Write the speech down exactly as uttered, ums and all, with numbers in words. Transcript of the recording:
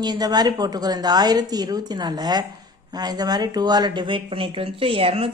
இந்த மாதிரி போட்டுக்கிறோம். இந்த ஆயிரத்தி இருபத்தி நாலை இந்த மாதிரி டூவால் டிவைட் பண்ணிட்டு வந்துட்டு இரநூத்தி.